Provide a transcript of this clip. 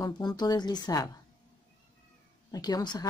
Con punto deslizado. Aquí vamos a